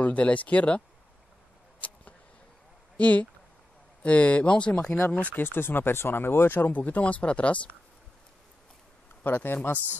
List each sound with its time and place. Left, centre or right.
0.0 s speech: left
3.0 s speech: left
5.1 s speech: left
6.7 s speech: left
9.2 s speech: left